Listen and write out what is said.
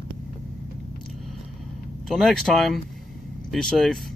Till next time, be safe.